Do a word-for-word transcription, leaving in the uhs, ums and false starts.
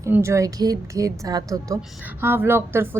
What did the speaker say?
Enjoy घेत घेत जात होतो. हा व्लॉग तर फुल.